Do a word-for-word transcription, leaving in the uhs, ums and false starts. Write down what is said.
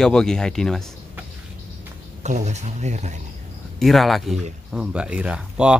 Apa iki I D ini, Mas? Kalau nggak salah Ira ini. Ira lagi. Iya. Oh, Mbak Ira. Wah.